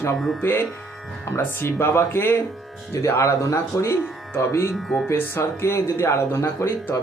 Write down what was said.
রূপে আমরা শিব বাবাকে যদি আরাধনা করি, তবেই গোপেশ্বরকে যদি আরাধনা করি, তবে।